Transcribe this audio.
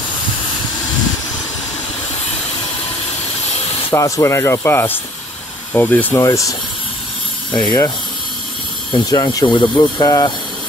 Starts when I go past. All this noise. There you go. Conjunction with a blue car.